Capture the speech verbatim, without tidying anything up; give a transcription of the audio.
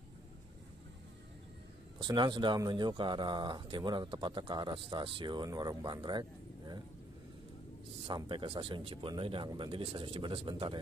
Pasundan sudah menuju ke arah timur atau tepatnya ke arah stasiun Warung Bandrek ya. Sampai ke stasiun Cipeundeuy dan akan berhenti di stasiun Cipeundeuy sebentar ya.